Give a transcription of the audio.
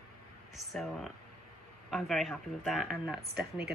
So I'm very happy with that, and that's definitely going